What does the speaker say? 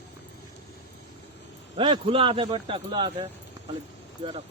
এই খোলা আছে, বেডটা খোলা আছে, খালি।